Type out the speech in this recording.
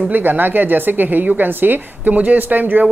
simply करना क्या है, जैसे कि here you can see कि मुझे इस टाइम जो है वो